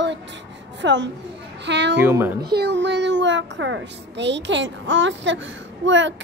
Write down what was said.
From how Human. Human workers. They can also work.